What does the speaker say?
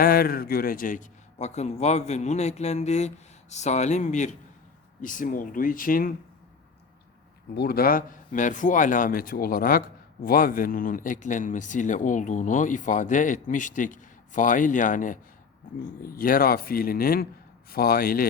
Görecek. Bakın vav ve nun eklendi. Salim bir isim olduğu için burada merfu alameti olarak vav ve nunun eklenmesiyle olduğunu ifade etmiştik. Fail yani yera fiilinin faili.